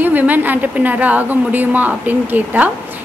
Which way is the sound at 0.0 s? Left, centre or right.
Right.